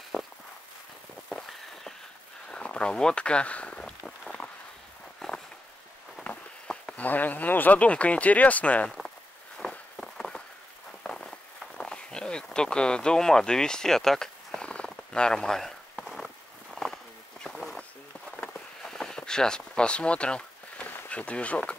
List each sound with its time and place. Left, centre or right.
0.1 s walk: centre
2.5 s a sound: centre
5.2 s walk: centre
7.0 s speech: left
9.6 s walk: centre
10.0 s a sound: centre
16.7 s walk: centre
18.8 s a sound: centre
21.1 s speech: left